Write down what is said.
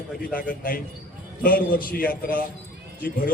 कधी लागत नाही. दरवर्षी यात्रा जी भरव.